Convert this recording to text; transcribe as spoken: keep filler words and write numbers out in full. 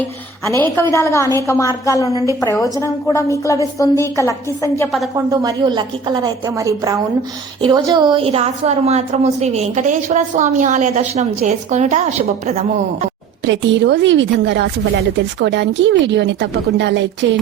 అనేక విధాలుగా అనేక మార్గాల నుండి ప్రయోజనం కూడా మీకు లభిస్తుంది. ఇక లక్కీ సంఖ్య పదకొండు మరియు లక్కీ కలర్ అయితే మరి బ్రౌన్. ఈ రోజు ఈ రాశి వారు మాత్రము శ్రీ వెంకటేశ్వర స్వామి ఆలయ దర్శనం చేసుకొనుట శుభప్రదము. ప్రతిరోజు ఈ విధంగా రాశి ఫలాలు తెలుసుకోవడానికి వీడియోని తప్పకుండా లైక్ చేయండి.